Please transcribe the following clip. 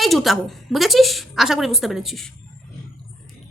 জুতাবো, বুঝেছিস? আশা করি বুঝতে পেরেছিস।